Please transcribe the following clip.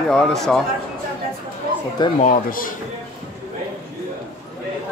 Olha só. Só tem modas.